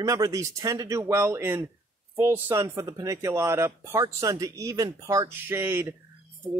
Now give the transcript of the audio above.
Remember, these tend to do well in full sun for the paniculata, part sun to even part shade for